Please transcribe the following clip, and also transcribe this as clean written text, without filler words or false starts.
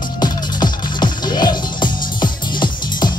(no speech)